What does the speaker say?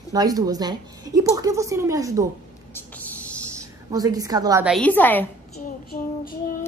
Nós duas, né? E por que você não me ajudou? Você quis ficar do lado da Isa, é?